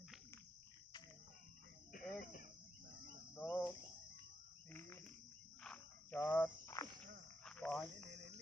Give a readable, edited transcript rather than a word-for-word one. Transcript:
1, 2, 3, 4, 5.